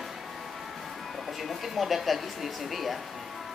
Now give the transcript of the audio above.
Proporsi mungkin mau lihat lagi sendiri-sendiri ya.